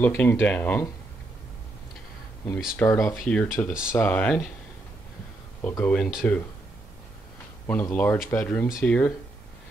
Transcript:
Looking down, when we start off here to the side, we'll go into one of the large bedrooms here.